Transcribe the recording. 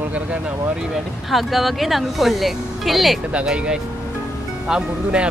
කරගන්න අමාරුයි වැඩේ. හග්ගා වගේ දඟ කොල්ලෙක්. කෙල්ලෙක්. දඟයි ගයිස්. තාම පුරුදු නෑ.